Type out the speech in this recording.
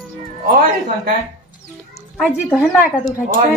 ओए संकाय। आज जी तो है ना का तो उठाई।